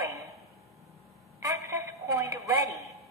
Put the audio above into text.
Access point ready.